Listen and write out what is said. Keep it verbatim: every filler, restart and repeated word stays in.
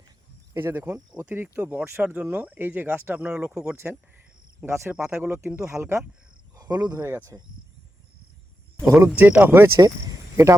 এই যে দেখুন, অতিরিক্ত বর্ষার জন্য এই যে গাছটা আপনারা লক্ষ্য করছেন, গাছের পাতাগুলো কিন্তু হালকা হলুদ হয়ে গেছে। হলুদ যেটা হয়েছে এটা।